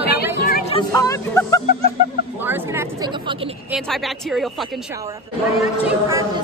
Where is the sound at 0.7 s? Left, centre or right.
Centre.